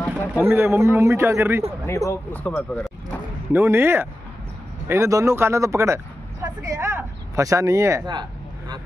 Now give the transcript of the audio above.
Mummy देख, mummy mummy क्या कर रही? नहीं वो उसको मैं पकड़। नहीं नहीं, इन्हें दोनों काना तो पकड़। फंस गया। फंसा नहीं है।